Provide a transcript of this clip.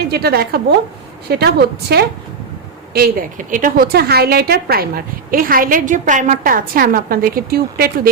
যেটা দেখাবো সেটা হচ্ছে এই দেখেন, এটা হচ্ছে হাইলাইটার প্রাইমার। এই হাইলাইট যে প্রাইমারটা আছে, আমি আপনাদেরকে টিউবটা একটু।